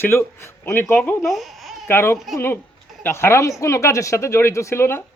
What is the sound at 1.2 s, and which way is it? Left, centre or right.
Babbling, centre.